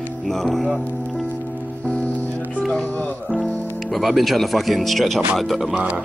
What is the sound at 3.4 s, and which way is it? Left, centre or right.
Speech, centre.